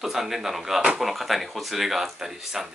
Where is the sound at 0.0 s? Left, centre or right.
Centre.